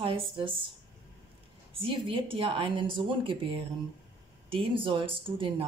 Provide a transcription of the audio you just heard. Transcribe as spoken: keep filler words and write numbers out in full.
Heißt es: Sie wird dir einen Sohn gebären, dem sollst du den